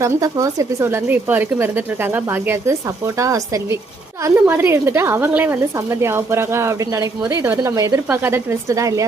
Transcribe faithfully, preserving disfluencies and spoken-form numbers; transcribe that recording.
From the first எபிசோட்ல இருந்து இப்போ வரைக்கும் இருந்துட்டு இருக்காங்க பாக்யாக்கு சப்போர்ட்டா செல்வி. அந்த மாதிரி இருந்துட்டு அவங்களே வந்து சம்மந்தி ஆக போறாங்க அப்படின்னு நினைக்கும் போது இது வந்து நம்ம எதிர்பார்க்காத ட்விஸ்ட் தான் இல்லையா?